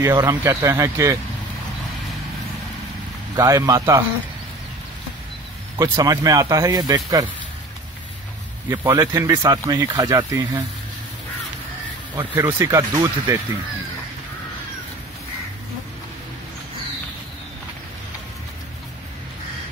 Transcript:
और हम कहते हैं कि गाय माता है। कुछ समझ में आता है ये देखकर? ये पॉलीथीन भी साथ में ही खा जाती हैं और फिर उसी का दूध देती हैं।